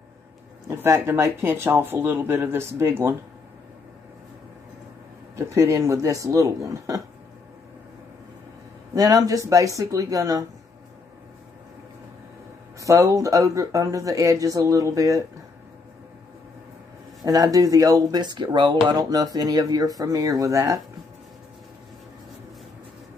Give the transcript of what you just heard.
In fact, I may pinch off a little bit of this big one to put in with this little one. Then I'm just basically going to fold under the edges a little bit. And I do the old biscuit roll. I don't know if any of you are familiar with that.